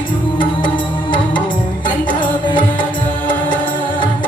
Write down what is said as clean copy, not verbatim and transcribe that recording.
ಎಂಥ ಬೆರಗ.